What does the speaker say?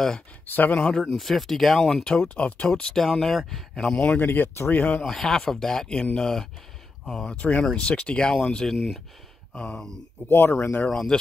750 gallon tote of totes down there, and I'm only going to get 300, half of that in 360 gallons in water in there on this.